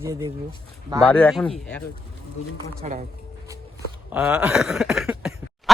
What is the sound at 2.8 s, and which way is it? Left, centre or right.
Speech, right.